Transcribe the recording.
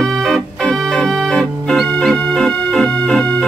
(no speech)